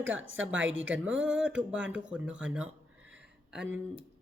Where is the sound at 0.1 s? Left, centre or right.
Right.